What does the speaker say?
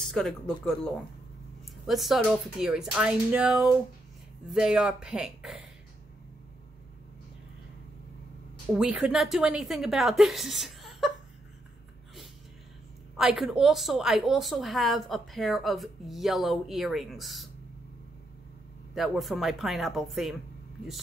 Is going to look good long. Let's start off with the earrings. I know they are pink. We could not do anything about this. I also have a pair of yellow earrings that were from my pineapple theme. You